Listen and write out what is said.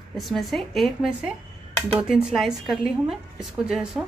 इसमें से एक में से 2-3 स्लाइस कर ली हूँ मैं। इसको जो है सो।